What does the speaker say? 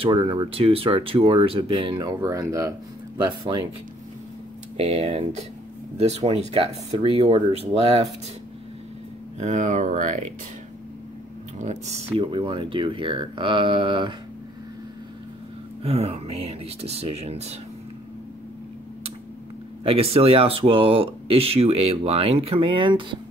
Order number 2. So our 2 orders have been over on the left flank. And this one, he's got 3 orders left. All right. Let's see what we want to do here. Oh man, these decisions. Agesilaos will issue a line command.